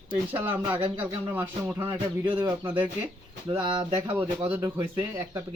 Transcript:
তো ইনশাল্লাহ আমরা আগামীকালকে আমরা মাশরুম ওঠানোর একটা ভিডিও দেবো আপনাদেরকে, দেখাবো যে কতটুকু হয়েছে। একটা।